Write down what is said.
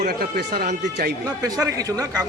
একটা প্রেসার আনতে চাইবে। না, প্রেসারে কিছু না। কাগজ।